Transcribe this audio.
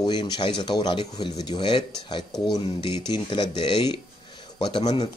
ومش عايز أطول عليكم في الفيديوهات، هتكون دقيقتين 3 دقايق، وأتمنى.